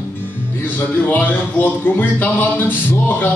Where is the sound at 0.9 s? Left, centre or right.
Left.